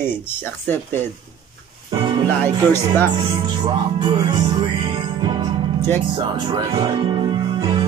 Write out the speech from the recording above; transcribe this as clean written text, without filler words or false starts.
Accepted. Mula kay Curse Box. Check. Sounds Record.